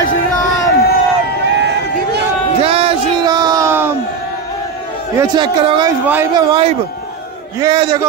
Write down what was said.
श्री राम, जय श्री राम। ये चेक करो गाइस, वाइब है वाइब। ये देखो।